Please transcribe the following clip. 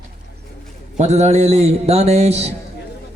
ಮತ್ತೆ ದಾಳಿಯಲ್ಲಿ ದಾನೇಶ್.